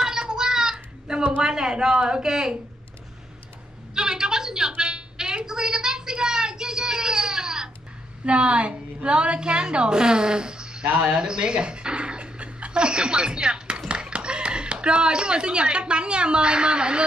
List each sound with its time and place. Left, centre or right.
0.0 s a sound: right
1.4 s speech: right
3.9 s a sound: right
8.3 s a woman's voice: right
11.0 s music: right
12.8 s speech: right